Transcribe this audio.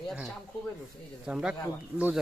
হ্যাঁ। চাম খুবই লুজ, এই যে। চামড়া খুব লুজ।